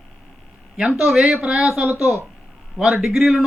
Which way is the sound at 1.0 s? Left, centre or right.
Centre.